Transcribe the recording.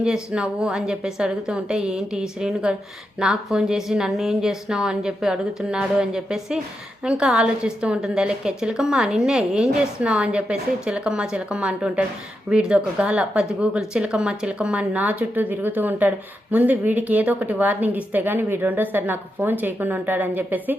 చేస్తున్నావు అని చెప్పేసి అడుగుతూ ఉంటే, ఏంటి ఈ శ్రీను గారు నాకు ఫోన్ చేసి నన్ను ఏం చేస్తున్నావు అని చెప్పి అడుగుతున్నాడు అని చెప్పేసి ఇంకా ఆలోచిస్తూ ఉంటుంది. అలెక్కే చిలకమ్మ నిన్నే ఏం చేస్తున్నావు అని చెప్పేసి చిలకమ్మ చిలకమ్మ అంటూ ఉంటాడు. వీడిది ఒక గాల పది గూగుల్ చిలకమ్మ చిలకమ్మ అని నా చుట్టూ తిరుగుతూ ఉంటాడు. ముందు వీడికి ఏదో ఒకటి వార్నింగ్ ఇస్తే కానీ వీడు రెండోసారి నాకు ఫోన్ చేయకుండా ఉంటాడు అని చెప్పేసి.